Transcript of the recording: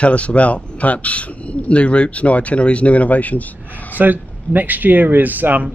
Tell us about perhaps new routes, new itineraries, new innovations. So next year is